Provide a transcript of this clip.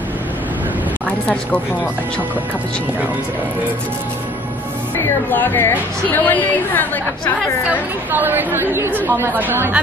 I decided to go for a chocolate cappuccino today. You're a blogger. No wonder you have like a proper... She has so many followers on YouTube. Oh my god, no, I